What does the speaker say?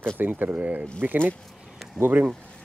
کسته اینتر بخینید، ببرین.